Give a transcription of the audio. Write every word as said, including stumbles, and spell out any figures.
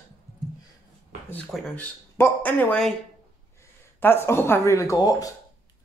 This is quite nice. But anyway, that's all I really got.